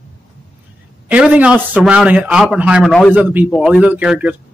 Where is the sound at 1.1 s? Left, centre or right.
Centre.